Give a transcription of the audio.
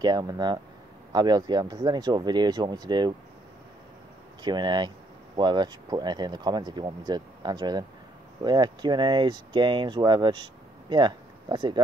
Get them and that. I'll be able to get them. If there's any sort of videos you want me to do, Q&A, whatever, just put anything in the comments if you want me to answer anything. But yeah, Q&As, games, whatever, just, yeah, that's it guys.